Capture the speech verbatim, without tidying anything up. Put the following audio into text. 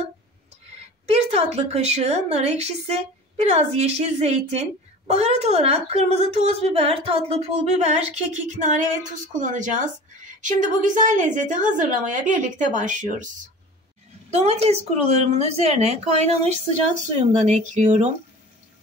Bir tatlı kaşığı nar ekşisi, biraz yeşil zeytin, baharat olarak kırmızı toz biber, tatlı pul biber, kekik, nane ve tuz kullanacağız. Şimdi bu güzel lezzeti hazırlamaya birlikte başlıyoruz. Domates kurularımın üzerine kaynamış sıcak suyumdan ekliyorum.